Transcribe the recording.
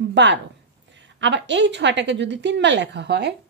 12। আবার এই 6টাকে যদি তিনবার লেখা হয়।